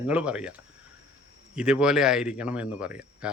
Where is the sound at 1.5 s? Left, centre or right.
Centre.